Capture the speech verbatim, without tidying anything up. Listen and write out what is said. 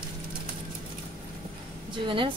Juvenile.